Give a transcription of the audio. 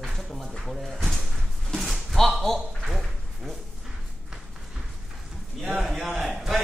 ちょっと待って、これ。あ、お、お、お。似合わない似合わない。